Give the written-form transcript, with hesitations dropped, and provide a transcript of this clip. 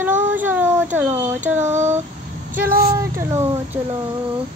चलो चलो चलो चलो चलो चलो चलो।